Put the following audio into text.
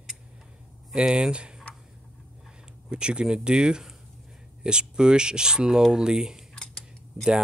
And what you're gonna do is push slowly down.